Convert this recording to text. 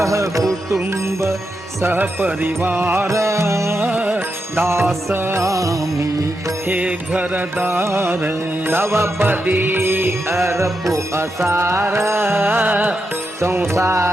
कुटुंब सहपरिवार, दास आम्ही हे घरदार. तव पदी अर्पु असार संसार.